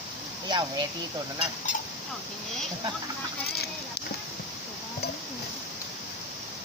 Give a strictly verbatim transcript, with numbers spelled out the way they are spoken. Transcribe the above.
ไม่เอาแห่ตีต้นนั้นนะ โอเค